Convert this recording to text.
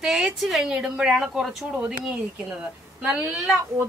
തേച്ച് കഴിഞ്ഞിടുമ്പോഴാണ് കുറച്ചുകൂടി ഒതുങ്ങിയിരിക്കുന്നത്. നല്ല.